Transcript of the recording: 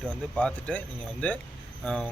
வந்து பார்த்துட்டு நீங்கள் வந்து.